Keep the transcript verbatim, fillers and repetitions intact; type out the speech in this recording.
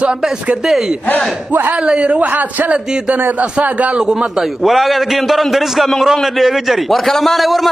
Amba iska deeye, waxaa la yidhi waxaad shala diidaneed asaagaa laguma dayo. Walaageed kiintoron dariska mangrongna dheega jari. War kalamaanay war.